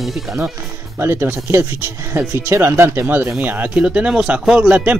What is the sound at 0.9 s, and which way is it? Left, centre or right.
Speech, right.